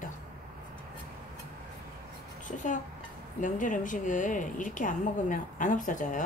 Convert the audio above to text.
추석 명절 음식을 이렇게 안 먹으면 안 없어져요.